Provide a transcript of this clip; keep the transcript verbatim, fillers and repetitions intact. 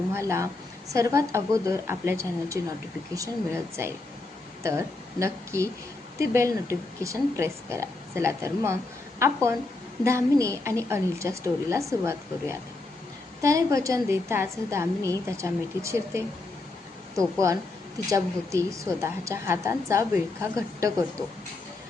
तुम्हाला सर्वात अगोदर आपल्या चॅनलची नोटिफिकेशन मिळत जाईल, तर नक्की ते bell notification press करा. चला तर मग आपण दामिनी आणि अनिलच्या स्टोरीला सुरुवात करूयात. त्याने वचन देताच दामिनी त्याच्या मिठीत शिरते. तो पण तिच्या भोवती स्वतःच्या हातांचा विळखा घट्ट करतो.